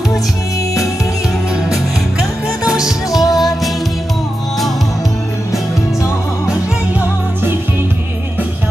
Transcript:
情，个个都是我的梦。纵然有几片云。